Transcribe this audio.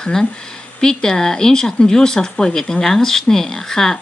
Бид энэ шатанд юу сурах вэ гэдэг ингээ анхан шатныхаа.